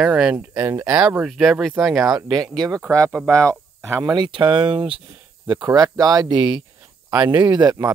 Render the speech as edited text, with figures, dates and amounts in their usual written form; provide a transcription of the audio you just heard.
And averaged everything out. Didn't give a crap about how many tones, the correct ID. I knew that my